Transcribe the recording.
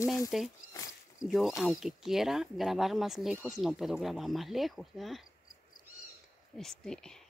Yo, aunque quiera grabar más lejos, no puedo grabar más lejos, ¿verdad?